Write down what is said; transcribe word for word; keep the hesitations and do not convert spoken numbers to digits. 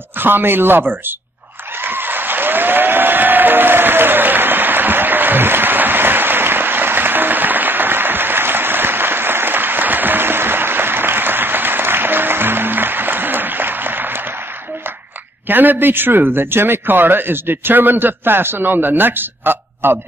Commie lovers? Can it be true that Jimmy Carter is determined to fasten on the necks of